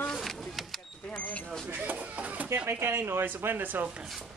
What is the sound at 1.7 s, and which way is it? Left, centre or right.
Speech, right.